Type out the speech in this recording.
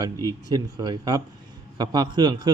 กันอีกเช่นเคยครับ กับพระเครื่องเครื่อง